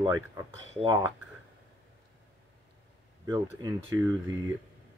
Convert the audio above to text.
Like a clock built into the